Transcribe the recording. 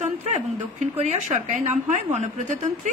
এবং দক্ষিণ কোরিয়ার সরকারি নাম হয় গণপ্রজাতন্ত্রী।